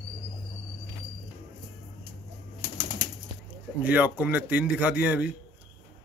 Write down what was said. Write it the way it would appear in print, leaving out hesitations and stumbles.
ये आपको हमने 3 दिखा दिए हैं अभी।